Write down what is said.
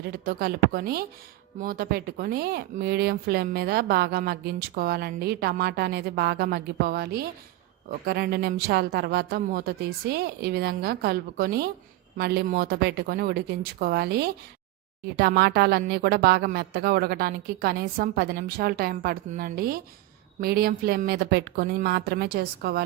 గరిటెతో కలుపుకొని మూత పెట్టుకొని మీడియం ఫ్లేమ్ మీద బాగా మగ్గించుకోవాలండి. టమాటా అనేది బాగా మగ్గిపోవాలి. ఒక 2 నిమిషాల తర్వాత మూత తీసి ఈ విధంగా కలుపుకొని మళ్ళీ మూత పెట్టుకొని ఉడికించుకోవాలి. ఈ టమాటాలన్నీ కూడా బాగా మెత్తగా ఉడకడానికి కనీసం 10 నిమిషాలు టైం పడుతుందండి. మీడియం ఫ్లేమ్ మీద పెట్టుకొని మాత్రమే చేసుకోవాలి.